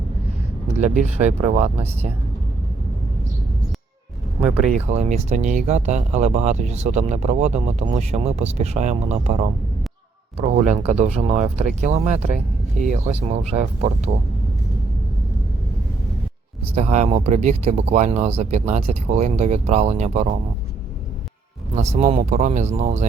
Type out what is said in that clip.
Для більшої приватності. Ми приїхали в місто Ніігата, але багато часу там не проводимо, тому що ми поспішаємо на паром. Прогулянка довжиною в 3 кілометри, і ось ми вже в порту. Встигаємо прибігти буквально за 15 хвилин до відправлення парому. На самому паромі знов.